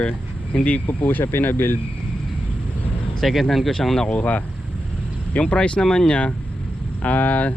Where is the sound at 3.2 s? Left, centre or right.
Centre.